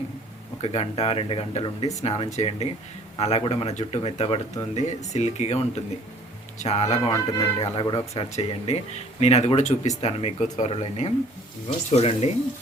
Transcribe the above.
ఒక గంట 2 గంటలు ఉండి స్నానం చేయండి. అలా కూడా మన జుట్టు మెత్తబడుతుంది, సిల్కీగా ఉంటుంది, చాలా బాగుంటుందండి. అలా కూడా ఒకసారి చేయండి. నేను అది కూడా చూపిస్తాను మీకు త్వరలోనే. ఇంగో చూడండి.